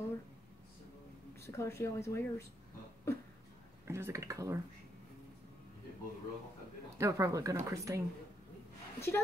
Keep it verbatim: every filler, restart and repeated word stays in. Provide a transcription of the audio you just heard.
It's the color she always wears. It is a good color. That would probably look good on Christine. She does.